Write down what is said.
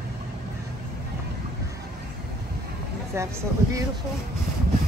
It's absolutely beautiful.